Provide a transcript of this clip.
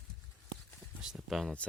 Ось, напевно, це.